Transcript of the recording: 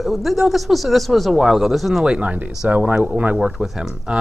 No, this was a while ago. This was in the late 90s when I worked with him.